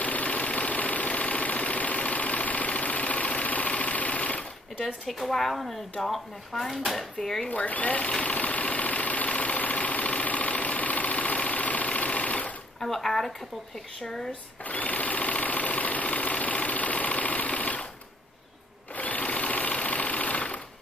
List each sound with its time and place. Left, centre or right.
0.0 s engine: left
5.3 s speech: centre
7.4 s speech: left
8.2 s vehicle: left
12.8 s speech: centre
14.6 s sewing machine: left
18.9 s sewing machine: left